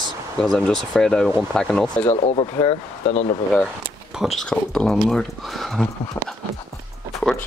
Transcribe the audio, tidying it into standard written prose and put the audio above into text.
Because I'm just afraid I won't pack enough. Might as well over prepare than under prepare. Paul just got with the landlord. Poor.